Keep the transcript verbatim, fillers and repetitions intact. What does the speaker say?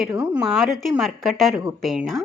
పేరు మారుతి మర్కట రూపేణ.